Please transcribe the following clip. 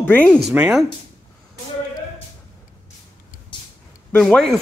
Beans, man. Been waiting.